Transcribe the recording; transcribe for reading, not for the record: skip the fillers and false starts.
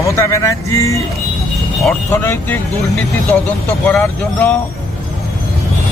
মমতা ব্যানার্জি অর্থনৈতিক দুর্নীতি তদন্ত করার জন্য।